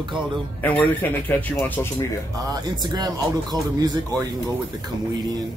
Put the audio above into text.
Caldo. And where can they catch you on social media? Instagram, Aldo Caldo Music, or you can go with the Comedian.